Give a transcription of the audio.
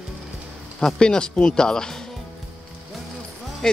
Appena spuntata.